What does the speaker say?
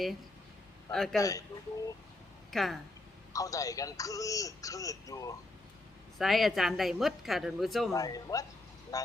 ก็ ได้อยู่ ค่ะ เขาได้กันคลืดคลืดอยู่ สายอาจารย์ได้หมดค่ะท่านผู้ชม ได้หมด